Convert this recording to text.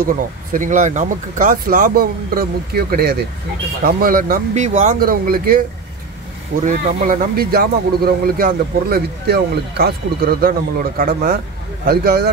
கொடுக்கணும், சரிங்களா? நமக்கு காசு லாபம்ன்ற முக்கியம் கிடையாது. நம்மளை நம்பி வாங்குறவங்களுக்கு, ஒரு நம்மளை நம்பி ஜாமான் கொடுக்குறவங்களுக்கு அந்த பொருளை விற்று அவங்களுக்கு காசு கொடுக்கறது தான் நம்மளோட கடமை. அதுக்காக தான்.